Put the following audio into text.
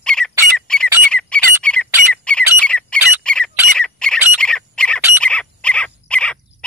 (no speech)